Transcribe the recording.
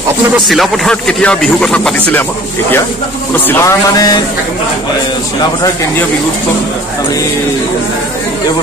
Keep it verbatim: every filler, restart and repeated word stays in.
আপোনালোকৰ চিলাপথাৰত কেতিয়া বিহু কথা পাতিছিলে আমাক এতিয়া? আমাৰ মানে চিলাপথাৰ কেন্দ্ৰীয় বিহু উৎসৱ আমি।